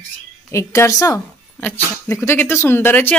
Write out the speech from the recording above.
1100। ଆଚ୍ଛା, ଦେଖୁଥିବେ କେତେ ସୁନ୍ଦର ଅଛି।